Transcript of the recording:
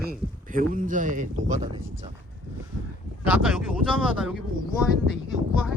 배운 자의 노가다네 진짜. 나 아까 여기 오자마자 여기 보고 우아했는데 이게 우아할.